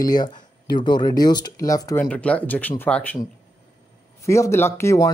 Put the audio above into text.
Due to reduced left ventricular ejection fraction. Few of the lucky ones.